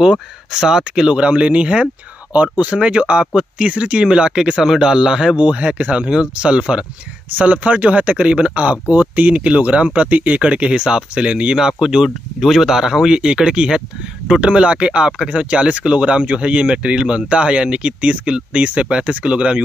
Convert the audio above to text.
7 kilogram लेनी है। और उसमें जो आपको तीसरी चीज़ मिला के किसान भाइयों डालना है वो है किसान भाइयों सल्फर। सल्फर जो है तकरीबन आपको 3 किलोग्राम प्रति एकड़ के हिसाब से लेनी है। मैं आपको जो डोज बता रहा हूँ ये एकड़ की है। टोटल मिला के आपका किसान 40 किलोग्राम जो है ये मटेरियल बनता है, यानी कि 30 से 35 किलोग्राम।